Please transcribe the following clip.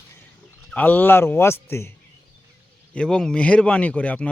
আল্লাহর ওয়াস্তে এবং মেহেরবানি করে আপনারা।